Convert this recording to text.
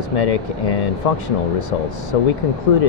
Cosmetic and functional results. So we concluded